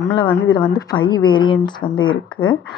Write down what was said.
நம்மளை வந்து இதில் வந்து 5 வேரியன்ட்ஸ் வந்து இருக்குது.